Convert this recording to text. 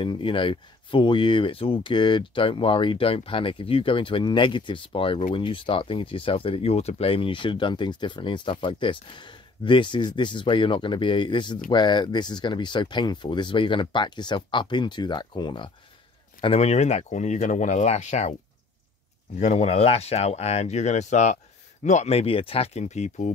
you know, for you. It's all good. Don't worry. Don't panic. If you go into a negative spiral and you start thinking to yourself that you're to blame and you should have done things differently and stuff like this, this is where you're not going to be. This is where this is going to be so painful. This is where you're going to back yourself up into that corner. And then when you're in that corner, you're going to want to lash out. You're going to want to lash out and you're going to start not maybe attacking people,